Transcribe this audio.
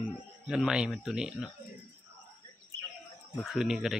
ເຮືອນໃໝ່ແມ່ນໂຕນີ້ເນາະ. ເມື່ອຄືນນີ້ກໍໄດ້